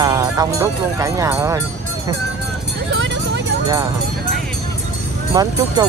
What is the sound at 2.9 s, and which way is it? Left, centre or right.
Vehicle, right.